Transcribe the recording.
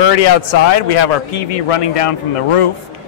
Already outside, we have our PV running down from the roof.